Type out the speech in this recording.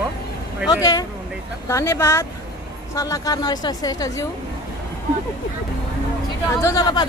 Okay, धन्यवाद सल्लाहकार नरेश श्रेष्ठज्यू। जोजोलपा।